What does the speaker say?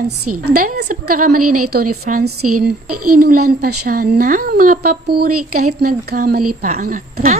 At dahil nga sa pagkakamali na ito ni Francine, ay inulan pa siya ng mga papuri kahit nagkamali pa ang aktres.